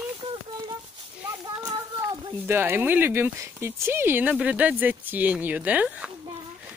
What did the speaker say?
Да, и мы любим идти и наблюдать за тенью, да? Да.